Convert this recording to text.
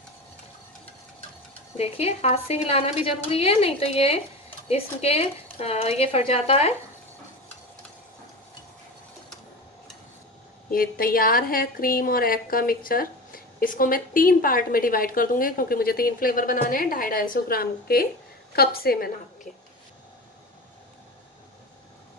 देखिए हाथ से हिलाना भी ज़रूरी है, नहीं तो ये इसके ये फट जाता है। ये तैयार है क्रीम और एग का मिक्सचर। इसको मैं 3 पार्ट में डिवाइड कर दूंगी क्योंकि मुझे 3 फ्लेवर बनाने हैं, 250-250 ग्राम के कप से मैं नाप के।